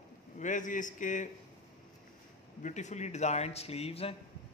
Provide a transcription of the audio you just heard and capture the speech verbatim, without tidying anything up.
Viewers, ये इसके beautifully designed sleeves हैं।